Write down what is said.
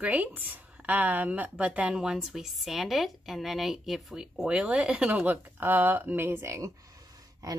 Great. But then once we sand it, and then if we oil it, it'll look amazing. And